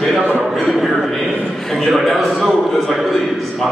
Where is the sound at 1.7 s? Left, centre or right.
Centre.